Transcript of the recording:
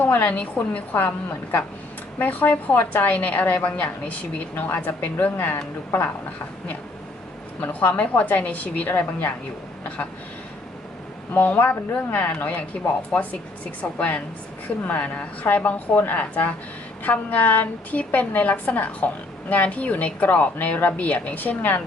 วงเวลานี้คุณมีความเหมือนกับไม่ค่อยพอใจในอะไรบางอย่างในชีวิตเนาะอาจจะเป็นเรื่องงานหรือเปล่านะคะ เนี่ย เหมือนความไม่พอใจในชีวิตอะไรบางอย่างอยู่นะคะ มองว่าเป็นเรื่องงานเนาะอย่างที่บอกว่า Six of Wands ขึ้นมานะ ใครบางคนอาจจะทำงานที่เป็นในลักษณะของงานที่อยู่ในกรอบในระเบียบ อย่างเช่นงาน